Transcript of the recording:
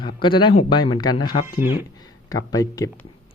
ครับก็จะได้ 6 ใบเหมือนกันนะครับ ทีนี้กลับไปเก็บ